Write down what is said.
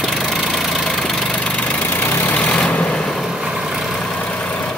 (no speech)